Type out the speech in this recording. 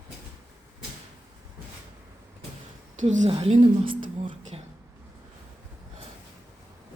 Тут взагалі нема створки.